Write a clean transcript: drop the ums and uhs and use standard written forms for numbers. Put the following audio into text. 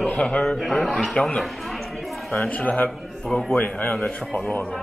还是挺香的，反正吃的还不够过瘾，还想再吃好多好多。